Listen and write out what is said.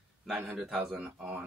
900,000 on.